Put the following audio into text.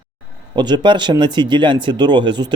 Отже, першим на цій ділянці дороги.